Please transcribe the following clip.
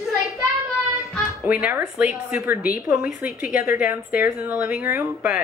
We never sleep super deep when we sleep together downstairs in the living room, but